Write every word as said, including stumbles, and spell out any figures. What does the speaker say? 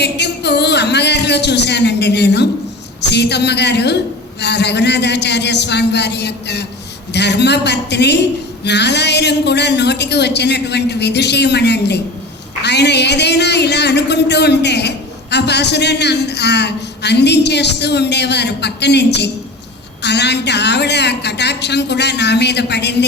రెట్టింపు అమ్మగారిలో చూశానండి నేను. సీతమ్మ గారు రఘునాథాచార్య స్వామి వారి యొక్క ధర్మపత్ని, నాలాయిరం కూడా నోటికి వచ్చినటువంటి విదుషీమణండి. ఆయన ఏదైనా ఇలా అనుకుంటూ ఉంటే ఆ పాసురాన్ని అందించేస్తూ ఉండేవారు పక్క నుంచి. అలాంటి ఆవిడ కటాక్షం కూడా నా మీద పడింది.